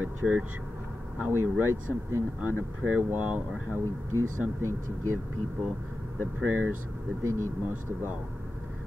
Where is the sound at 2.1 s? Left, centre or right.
Right.